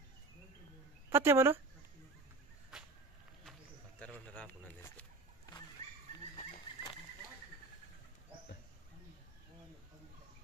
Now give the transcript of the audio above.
ಪತ್ತೆ ಮನು.